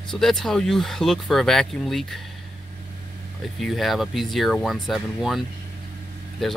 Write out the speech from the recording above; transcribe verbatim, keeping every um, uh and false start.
So that's how you look for a vacuum leak if you have a P zero one seven one. There's